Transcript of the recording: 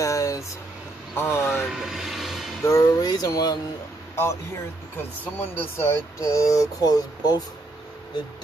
Guys, the reason why I'm out here is because someone decided to close both the